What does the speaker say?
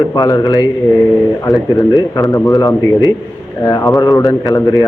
வேட்பாளர்களை அழைத்திருந்து கடந்த 1ஆம் தேதி அவர்களுடன்.